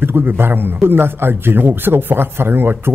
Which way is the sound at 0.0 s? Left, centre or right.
Right.